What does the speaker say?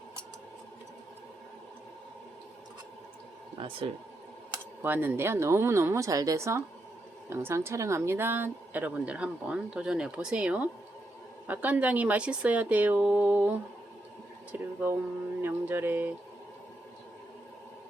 맛을 보았는데요. 너무너무 잘 돼서 영상 촬영합니다. 여러분들 한번 도전해 보세요. 맛간장이 맛있어야 돼요. 즐거운 명절에.